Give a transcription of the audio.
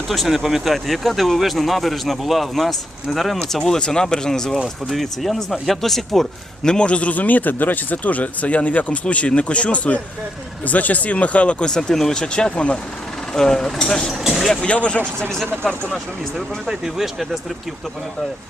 Точно не пам'ятаєте, яка дивовижна набережна була в нас. Недаремно ця вулиця Набережна називалась, подивіться. Я не знаю, я до сих пор не можу зрозуміти, до речі, це теж, це я ні в якому случаї не кощунствую. За часів Михайла Константиновича Чекмана, це ж, я вважав, що це візитна картка нашого міста. Ви пам'ятаєте, і вишка для стрибків, хто пам'ятає.